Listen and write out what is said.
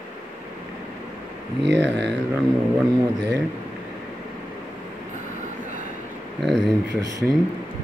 Yeah, one more there. That's interesting.